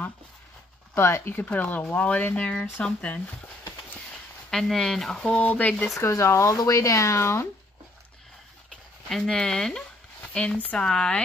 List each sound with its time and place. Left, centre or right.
0.9 s speech: left
1.3 s speech: left
4.5 s speech: centre
5.5 s speech: left
5.9 s speech: left
9.1 s speech: centre
10.6 s speech: left
10.9 s speech: centre